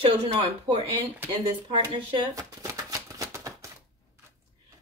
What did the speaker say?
Children are important in this partnership.